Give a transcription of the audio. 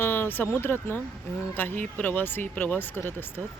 समुद्रात ना काही प्रवासी प्रवास करत असतात.